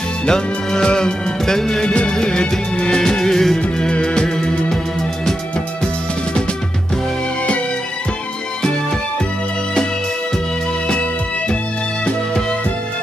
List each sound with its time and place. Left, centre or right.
0.3 s music: centre